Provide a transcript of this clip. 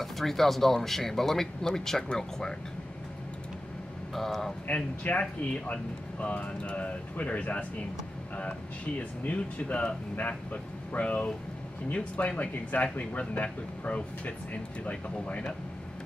A $3,000 machine, but let me check real quick. And Jackie on Twitter is asking, she is new to the MacBook Pro. Can you explain like exactly where the MacBook Pro fits into like the whole lineup?